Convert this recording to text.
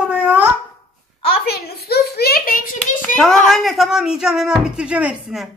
Bana ya. Aferin, uslu uslu ye, benim şimdi işlerim var. Tamam anne, tamam, yiyeceğim, hemen bitireceğim hepsini.